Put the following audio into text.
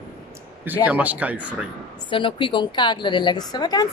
Che si chiama Skyfree. Sono qui con Carlo della Rossa Vacanze.